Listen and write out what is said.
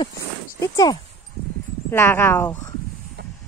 Știți? La Rauch.